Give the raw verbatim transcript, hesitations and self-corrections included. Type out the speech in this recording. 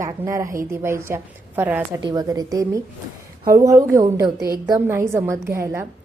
लागणार आहे दिवाळीच्या फराळासाठी वगैरे, ते मी हळूहळू घेऊन ठेवते. एकदम नाही जमत घ्यायला.